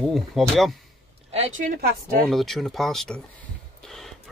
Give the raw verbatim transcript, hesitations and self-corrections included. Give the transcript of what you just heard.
Ooh, what are we on? Uh, tuna pasta. Oh, another tuna pasta.